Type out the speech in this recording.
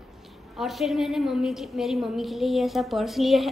और फिर मैंने मेरी मम्मी के लिए ये ऐसा पर्स लिया है।